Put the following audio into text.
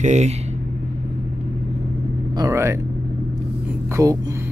Okay. All right. Cool.